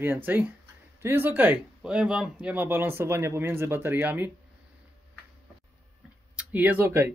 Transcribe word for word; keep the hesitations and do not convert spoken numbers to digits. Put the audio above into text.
Więcej. To jest ok. Powiem Wam, nie ma balansowania pomiędzy bateriami. I jest ok.